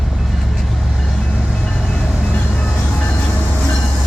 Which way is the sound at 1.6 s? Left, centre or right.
Centre.